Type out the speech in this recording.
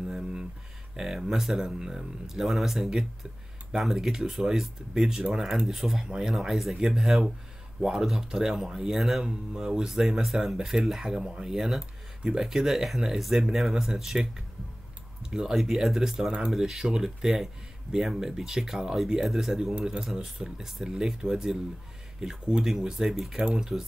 آم، آه، مثلا لو أنا مثلا جيت بعمل get ال authorized page، لو أنا عندي صفح معينة وعايز اجيبها واعرضها بطريقة معينة، وازاي مثلا ب fill حاجة معينة. يبقى كده إحنا إزاي بنعمل مثلا check لل IP address، لو أنا عامل الشغل بتاعي بيعمل بي check على IP address. ادي جملة مثلا ال select، وادي ال coding وازاي بي count.